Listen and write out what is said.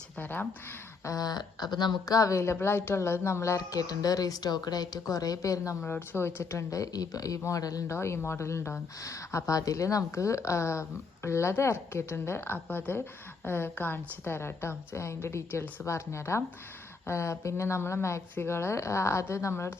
തരാം. അപ്പോൾ നമുക്ക് അവൈലബിൾ ആയിട്ടുള്ളത് നമ്മൾ ഇറക്കിയിട്ടുണ്ട്. റീസ്റ്റോക്ക്ഡ് ആയിട്ട് കുറേ പേര് നമ്മളോട് ചോദിച്ചിട്ടുണ്ട്, ഈ മോഡലുണ്ടോ, ഈ മോഡലുണ്ടോ എന്ന്. അപ്പോൾ അതിൽ നമുക്ക് ഉള്ളത് ഇറക്കിയിട്ടുണ്ട്. അപ്പോൾ അത് കാണിച്ചു തരാം കേട്ടോ. അതിന്റെ ഡീറ്റെയിൽസ് പറഞ്ഞുതരാം. പിന്നെ നമ്മൾ മാക്സികൾ അത് നമ്മൾ.